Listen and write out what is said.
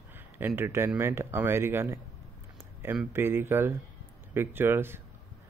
Entertainment, American Empirical Pictures.